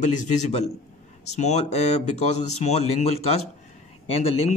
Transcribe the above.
Is visible small because of the small lingual cusp, and the lingual.